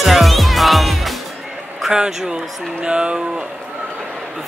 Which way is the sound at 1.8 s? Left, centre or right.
Centre.